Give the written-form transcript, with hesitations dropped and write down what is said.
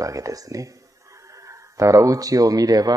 わけですね。だから内を見れば。